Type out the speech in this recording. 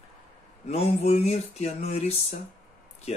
Non vuoi unirti a noi, Rissa?